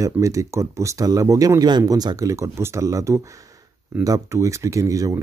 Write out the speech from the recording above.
Ap mete kòd postal la. Bon, gen moun ki pa menm konn sa k rele kòd postal la tou. M t ap tou eksplike n kijan pou n.